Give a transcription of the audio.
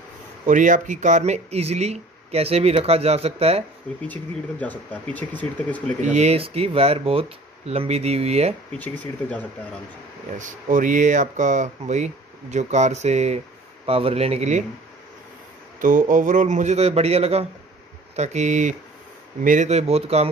और ये आपकी कार में इजीली कैसे भी रखा जा सकता है। तो ये पीछे की सीट तक जा सकता है, पीछे की सीट तक इसको लेके जा सकते हैं, ये इसकी वायर बहुत लंबी दी हुई है। पीछे की सीट तक जा सकता है आराम से। यस, और ये आपका वही जो कार से पावर लेने के लिए। तो ओवरऑल मुझे तो ये बढ़िया लगा, ताकि मेरे तो ये बहुत काम।